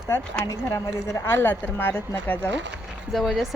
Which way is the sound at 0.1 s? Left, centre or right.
Left.